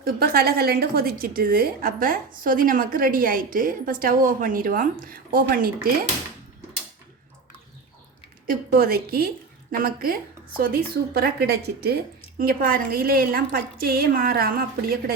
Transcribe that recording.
இப்போ கலகலண்டு கொதிச்சிட்டுது. அப்போ சொதி நமக்கு ரெடி ஆயிட்டு. இப்போ ஸ்டவ் ஆஃப் பண்ணிடுவோம். ஆஃப் பண்ணிவிட்டு இப்போதைக்கு நமக்கு சொதி சூப்பராக கிடைச்சிட்டு. இங்கே பாருங்கள், இலையெல்லாம் பச்சையே மாறாமல் அப்படியே.